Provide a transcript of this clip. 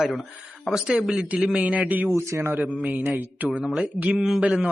കാര്യമാണ്. അപ്പോൾ സ്റ്റെബിലിറ്റിയിൽ മെയിനായിട്ട് യൂസ് ചെയ്യണ ഒരു മെയിൻ ഐറ്റമാണ് നമ്മൾ ഗിംബൽ എന്ന്.